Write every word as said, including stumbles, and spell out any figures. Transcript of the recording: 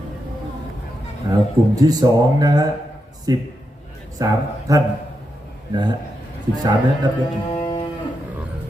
อ่ากลุ่มที่สองนะฮะสิบ สามท่าน นะฮะสิบสามนะนับเยอะ